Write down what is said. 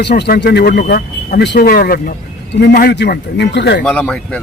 संस्थांच्या निवडणुका आम्ही स्वबळावर लढणार, तुम्ही महायुती म्हणताय, नेमकं काय? मला माहित नाही.